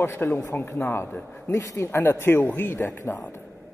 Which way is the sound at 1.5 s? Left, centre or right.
Left.